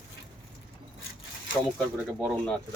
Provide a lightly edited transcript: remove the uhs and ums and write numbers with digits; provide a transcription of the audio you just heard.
চমৎকার করে একটা বড় ওড়না আছে।